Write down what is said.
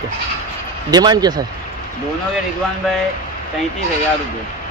Demand कैसा है? दोनों के रिजवान भाई 33,000 रुपये।